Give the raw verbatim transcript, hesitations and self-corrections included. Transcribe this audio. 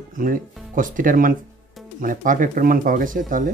আমরা কস থিটার মান মানে পাওয়ার ফ্যাক্টর মান পাওয়া গেছে, তাহলে।